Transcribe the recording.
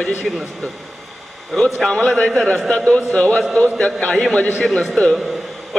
मजेशीर नसतं. रोज कामाला जायचा रस्ता तोच, सहवास तोच, त्यात काही मजेशीर नसतं.